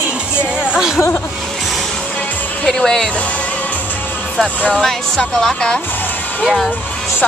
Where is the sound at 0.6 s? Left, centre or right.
Centre.